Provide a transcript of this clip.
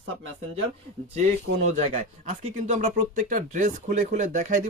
Messenger, যে কোনো জায়গায়। আজকে কিন্তু আমরা প্রত্যেকটা ড্রেস খুলে খুলে দেখাই দিব।